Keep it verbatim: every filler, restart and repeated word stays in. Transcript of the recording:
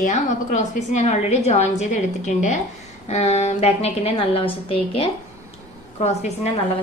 ചെയ്യാം. അപ്പോൾ cross piece ഞാൻ ഓൾറെഡി ജോയിൻ ചെയ്ത് എടുത്തിട്ടുണ്ട്. ബാക്ക് നെക്കിന്റെ നല്ല വശത്തേക്ക് ക്രോസ് പീസിന്റെ നല്ല.